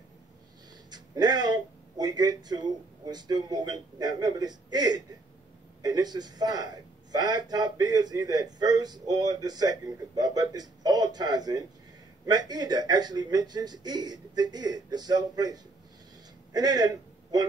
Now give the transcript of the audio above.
Now we get to, we're still moving. Now remember this Id, and this is five. Five top beers, either at first or the second, but this all ties in. Ma'idah actually mentions Eid, the celebration. And then in